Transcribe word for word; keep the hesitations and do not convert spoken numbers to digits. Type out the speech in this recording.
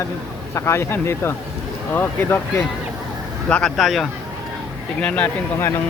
Sakayan dito. Okay, okay. Lakad tayo. Tignan natin kung anong